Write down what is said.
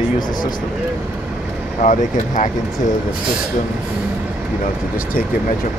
Use the system, how they can hack into the system, you know, to just take your Metro.